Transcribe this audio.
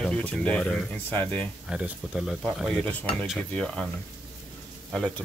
Do it in water. Inside there. I just put a lot. But you just want to give your hand a little.